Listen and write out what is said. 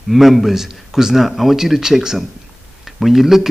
members. Because now I want you to check something. When you look